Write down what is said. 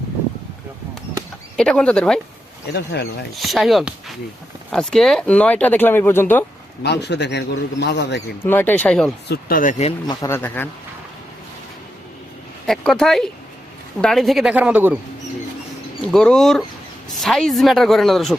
এটা কোন জাতের ভাই? এটা সাহেল ভাই। শাহিওয়াল। জি। আজকে 9টা দেখলাম এই পর্যন্ত। মাংস দেখেন, গরুর মাজা দেখেন, 9টাই শাহিওয়াল। চুটটা দেখেন, মাথাটা দেখেন। এক কথায় দাঁড়িয়ে থেকে দেখার মতো গরু। জি। গরুর সাইজ ম্যাটার করে না দর্শক।